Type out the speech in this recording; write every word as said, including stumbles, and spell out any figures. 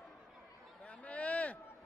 Dami!